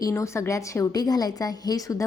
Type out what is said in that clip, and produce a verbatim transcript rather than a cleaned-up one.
Eno सगळ्यात शेवटी घालायचा हे सुद्धा.